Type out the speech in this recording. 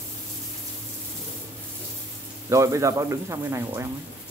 Rồi bây giờ bác đứng sang bên này hộ em ấy.